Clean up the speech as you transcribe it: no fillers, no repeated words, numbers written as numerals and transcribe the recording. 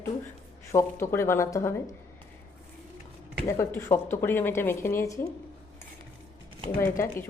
একটু শক্ত করে বানাতে হবে। দেখো একটু শক্ত করেই আমি এটা মেখে নিয়েছি। এবার এটা কিছু।